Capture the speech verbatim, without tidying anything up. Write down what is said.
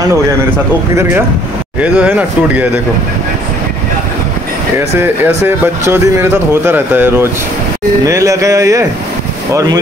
हो गया मेरे साथ। वो किधर गया? ये जो है ना टूट गया, देखो। ऐसे ऐसे बच्चों दी मेरे साथ होता रहता है रोज। मैं लेकर आया ये और मुझे।